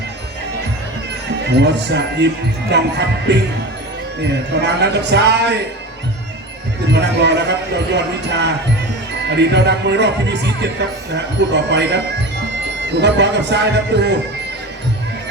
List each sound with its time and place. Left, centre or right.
1.5 s speech: right
6.9 s speech: right
13.0 s speech: right